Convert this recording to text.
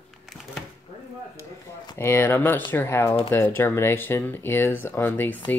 And I'm not sure how the germination is on these seeds.